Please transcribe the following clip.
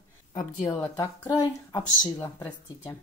Обделала так край, обшила, простите.